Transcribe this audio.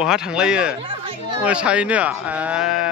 बहा थांलायो मोसाहैनो?